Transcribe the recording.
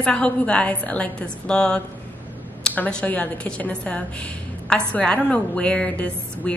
I hope you guys like this vlog. I'm gonna show y'all the kitchen and stuff. I swear, I don't know where this weird